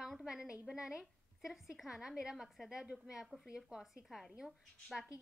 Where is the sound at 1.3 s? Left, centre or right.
Centre.